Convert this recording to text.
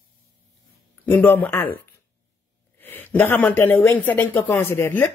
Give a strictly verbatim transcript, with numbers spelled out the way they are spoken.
Ñun doomu àll nga xamante ne weñ sax dañ ko considère lépp.